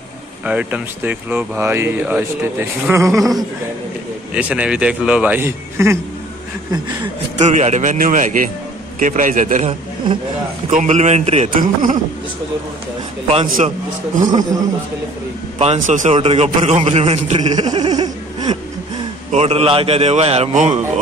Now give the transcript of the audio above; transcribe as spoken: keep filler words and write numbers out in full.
Items देख लो भाई, ice देख लो, इसने भी देख लो भाई। तू भी आड़े मेन्यू में है के के प्राइस है तेरा? कॉम्प्लीमेंट्री है तू। जिसको जरूरत है उसके लिए। पाँच सौ। जिसको जिसको जरूरत है उसके लिए फ्री। पाँच सौ से ऑर्डर के ऊपर कॉम्प्लीमेंट्री है। ऑर्डर ला के देगा यार।